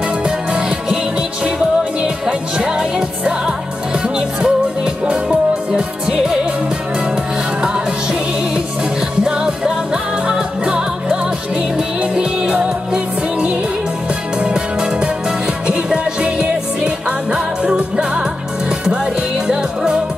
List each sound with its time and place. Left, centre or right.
0.2 s music: right
2.5 s music: centre
7.6 s music: right
9.2 s music: centre
12.6 s music: right
19.4 s music: centre